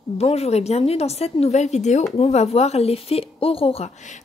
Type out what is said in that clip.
Bonjour et bienvenue dans cette nouvelle vidéo où on va voir l'effet Aurora.